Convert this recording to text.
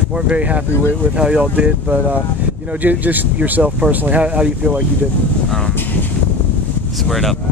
Weren't very happy with how y'all did, but you know, just yourself personally, how do you feel like you did? Squared up.